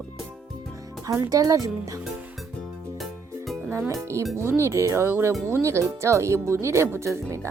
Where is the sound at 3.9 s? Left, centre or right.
Right.